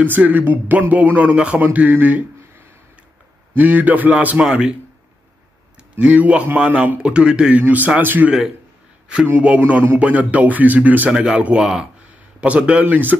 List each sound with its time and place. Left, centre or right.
0.0 s a man's voice: right
1.6 s speech: right
3.5 s speech: right
4.4 s a man's voice: centre
5.9 s a man's voice: right
7.0 s a man's voice: right
7.6 s speech: right
9.4 s a man's voice: right
11.1 s a man's voice: centre
12.8 s speech: right